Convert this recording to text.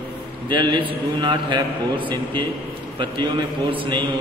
Their leaves do not have pores, इनके पत्तियों में पोर्स नहीं।